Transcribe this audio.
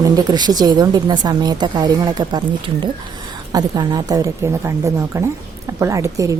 കൃഷി ചെയ്തുകൊണ്ടിരുന്ന സമയത്തെ കാര്യങ്ങളൊക്കെ പറഞ്ഞിട്ടുണ്ട്. അത് കാണാത്തവരൊക്കെ ഒന്ന് കണ്ടു നോക്കണേ. അപ്പോൾ അടുത്തൊരു.